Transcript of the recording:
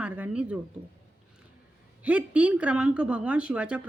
मार्गांनी जोडतो. हे तीन क्रमांक भगवान शिवाच्या.